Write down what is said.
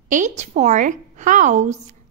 H for house.